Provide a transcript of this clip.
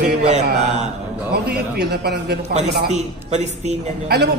Zulueta. How do you feel na parang ganun ka? Palestinian yung Alam mo.